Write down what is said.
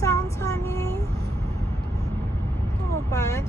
Sounds, honey. Oh, bud.